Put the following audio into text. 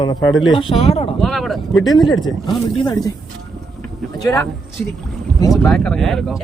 പാടില്ലേ? മിഡിന്നില്ലേ അടിച്ചേ? ആ, മിഡിന്ന് അടിച്ചേ. ബാക്ക് ഇറങ്ങി.